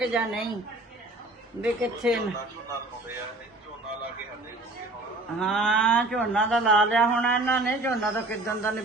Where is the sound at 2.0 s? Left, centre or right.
Centre.